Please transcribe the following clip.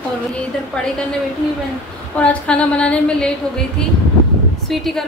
और ये इधर पढ़ाई करने बैठी हुई मैं, और आज खाना बनाने में लेट हो गई थी। स्वीटी घर।